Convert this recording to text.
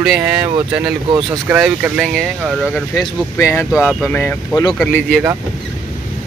जुड़े हैं वो चैनल को सब्सक्राइब कर लेंगे और अगर फेसबुक पे हैं तो आप हमें फॉलो कर लीजिएगा।